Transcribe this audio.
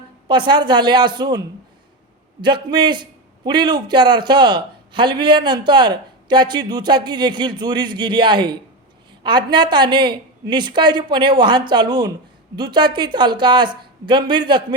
पसार झाले असून जखमीस पुढील उपचारार्थ हलविल्यानंतर त्याची दुचाकी देखील चोरीस गेली आहे. अज्ञाताने निष्काळजीपणे वाहन चालवून दुचाकी चालकास गंभीर जखमी.